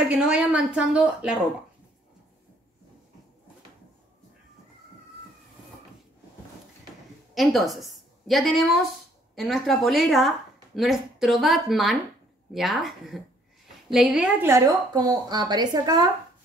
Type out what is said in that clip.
Que no vayan manchando la ropa. Entonces, ya tenemos en nuestra polera nuestro Batman, ¿ya? La idea, claro, como aparece acá,